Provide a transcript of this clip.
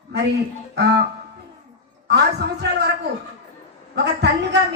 మరి 6 సంవత్సరాల వరకు ఒక తల్లిగా.